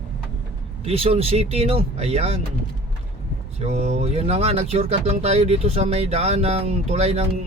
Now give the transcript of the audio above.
Quezon City, no? Ayan. So, yun na nga, nag-shortcut lang tayo dito sa may daan ng tulay ng